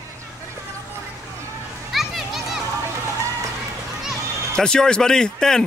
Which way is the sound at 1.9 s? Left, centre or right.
Centre.